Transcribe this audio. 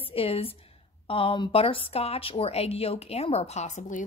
This is butterscotch or egg yolk amber, possibly.